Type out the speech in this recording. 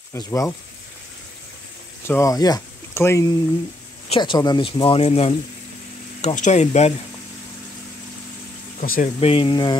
as well. So yeah, clean, checked on them this morning, then got straight in bed because it had been